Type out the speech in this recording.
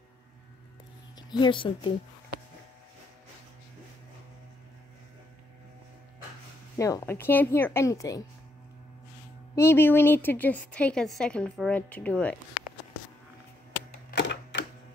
I can hear something. No, I can't hear anything. Maybe we need to just take a second for it to do it.